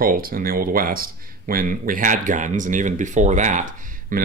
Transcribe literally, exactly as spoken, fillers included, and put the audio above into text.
Colt in the Old West, when we had guns, and even before that. I mean,